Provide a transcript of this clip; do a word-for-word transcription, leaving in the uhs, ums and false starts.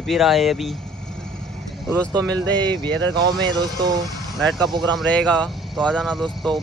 P रहा है अभी। तो दोस्तों मिलते हैं वेदर गांव में दोस्तों, नाइट का प्रोग्राम रहेगा तो आ जाना दोस्तों।